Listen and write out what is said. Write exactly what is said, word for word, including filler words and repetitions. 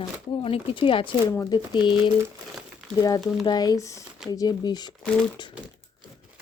অনেক কিছুই আছে এর মধ্যে, তেল, দেরাদুন রাইস, এই যে বিস্কুট।